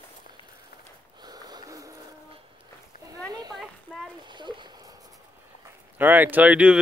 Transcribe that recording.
Is there any Maddie's poop? All right, tell your duvet.